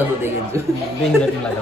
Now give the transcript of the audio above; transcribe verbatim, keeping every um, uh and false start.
देखिन्छु।